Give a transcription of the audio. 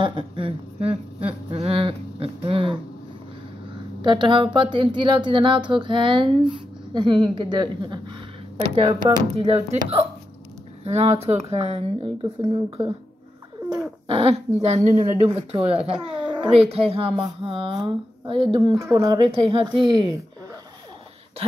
Ta ta pa ti ti lo ti na tho khan ka do ta pa ti lo ti na tho khan ai ka fanu kha. Ah ni dan nu na dum tho la kha re thai ha ma ha ai dum tho na re thai ha ti.